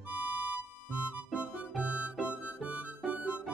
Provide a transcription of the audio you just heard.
(no speech)